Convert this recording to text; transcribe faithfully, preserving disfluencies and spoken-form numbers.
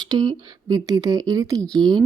ಬಿದ್ದಿದೆ, ಈ ರೀತಿ ಏನು.